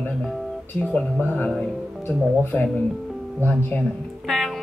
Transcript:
ได้ไหมที่คนทั้งมหาลัยจะมองว่าแฟนมึงล่านแค่ไหน แรง